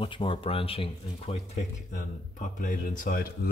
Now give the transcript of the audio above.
Much more branching and quite thick and populated inside.